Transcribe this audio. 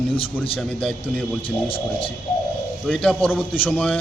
News করেছি, আমি দায়িত্ব নিয়ে বলছি, নিউজ করেছি। তো এটা পরবর্তী সময়ে।